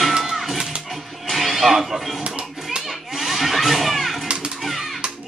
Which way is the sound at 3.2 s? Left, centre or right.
Centre.